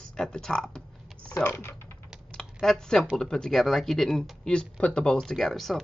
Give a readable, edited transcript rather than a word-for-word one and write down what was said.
at the top. So that's simple to put together. Like you just put the bowls together. So